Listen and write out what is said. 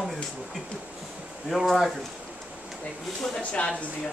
Me this way. Neil Reichert. Hey, can you put the chargers together?